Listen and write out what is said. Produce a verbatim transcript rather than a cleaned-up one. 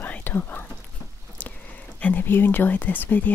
Right or wrong. And if you enjoyed this video,